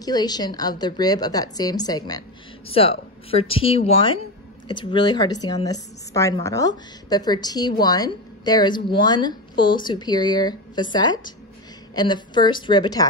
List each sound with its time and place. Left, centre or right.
0.0 s a woman's voice: centre